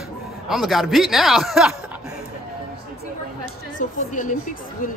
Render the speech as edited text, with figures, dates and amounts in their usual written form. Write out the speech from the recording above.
I'm the guy to beat now. Two more questions. So for the Olympics, will